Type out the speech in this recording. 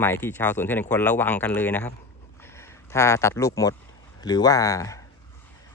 ม่ที่ชาวสวนทุเรียนควรระวังกันเลยนะครับ ถ้าตัดลูกหมดหรือว่า